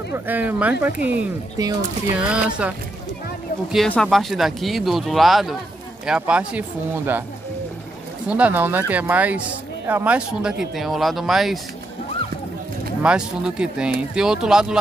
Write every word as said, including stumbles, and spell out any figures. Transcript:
É mais pra quem tem criança, porque essa parte daqui do outro lado é a parte funda. Funda não, né? Que é mais, é a mais funda que tem, o lado mais, mais fundo que tem. Tem outro lado lá.